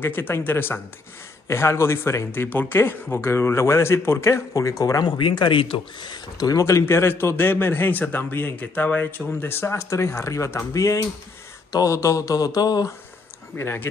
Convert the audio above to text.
Es que está interesante. Es algo diferente. ¿Y por qué? Porque le voy a decir por qué. Porque cobramos bien carito. Tuvimos que limpiar esto de emergencia también, que estaba hecho un desastre. Arriba también. Todo, todo, todo, todo. Miren, aquí.